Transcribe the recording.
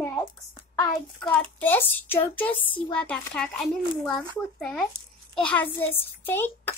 Next, I got this JoJo Siwa backpack. I'm in love with it. It has this fake